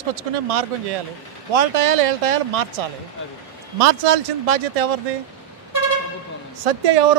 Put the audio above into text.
తీసుకొచ్చుకునే మార్గం చేయాలి. వాళ్ళ టయాలు వీళ్ళ టయాలు మార్చాలి. మార్చాల్సిన బాధ్యత ఎవరిది? సత్య ఎవరు?